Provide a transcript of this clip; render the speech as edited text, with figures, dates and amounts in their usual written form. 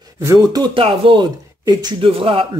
Veoto ta'avod, et tu devras